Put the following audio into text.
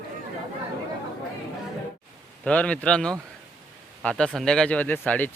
तर मित्रांनो, आता संध्याकाळचे वाजले साडे.